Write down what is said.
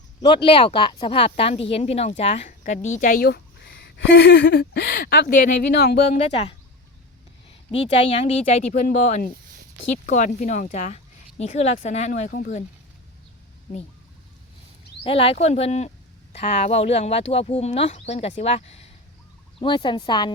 รดแล้วกะสภาพตามที่เห็นพี่น้องจ๋าก็ดีใจอยู่ อัปเดตให้พี่น้องเบิ่งเด้อจ้ะ ดีใจหยังดีใจที่เพิ่นบ่อั่นคิดก่อนพี่น้องจ๋านี่คือลักษณะหน่วยของเพิ่น นี่ หลายๆคนเพิ่นถ้าเว้าเรื่องว่าทั่วภูมิเนาะเพิ่นก็สิว่า หน่วยสันๆ